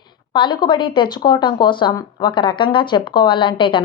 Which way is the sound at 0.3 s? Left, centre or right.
Centre.